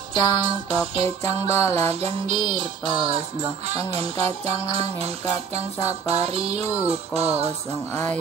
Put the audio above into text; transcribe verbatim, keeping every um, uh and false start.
Cang toke cang bala gendir tos blong angin kacang angin kacang sapariu kosong.